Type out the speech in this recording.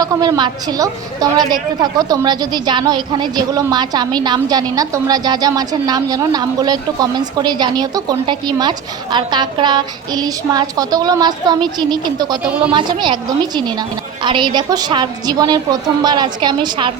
রকমের মাছ ছিল, তোমরা দেখতে থাকো। তোমরা যদি জানো এখানে যেগুলো মাছ আমি নাম জানি না, তোমরা যা যা মাছের নাম জানো নামগুলো একটু কমেন্টস করে জানিও তো কোনটা কি মাছ। আর কাঁকড়া, ইলিশ মাছ, কতগুলো মাছ তো আমি চিনি, কিন্তু কতগুলো মাছ আমি একদমই চিনি না। আর এই দেখো শার্ক, জীবনের প্রথমবার আজকে আমি শার্ক।